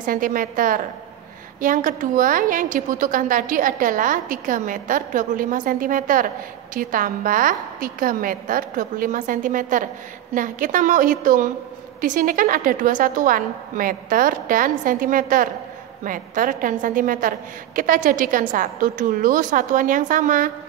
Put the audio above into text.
Cm. Yang kedua yang dibutuhkan tadi adalah 3 meter 25 cm ditambah 3 meter 25 cm. Nah, kita mau hitung. Di sini kan ada dua satuan, meter dan sentimeter. Meter dan sentimeter. Kita jadikan satu dulu satuan yang sama.